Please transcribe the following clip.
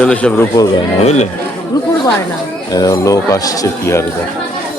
এগুলো সব রূপোর গয়না, বুঝলে? রূপোর গয়না। লোক আসছে কি আর দেখ।